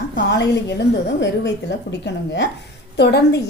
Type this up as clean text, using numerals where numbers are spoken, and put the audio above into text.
காலையில் எழுந்ததும் வெறும் வயிற்றுல குடிக்கணுங்க. தொடர்ந்து.